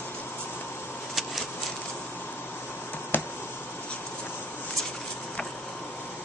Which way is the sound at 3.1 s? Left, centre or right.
Left.